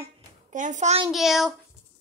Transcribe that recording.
Gonna find you.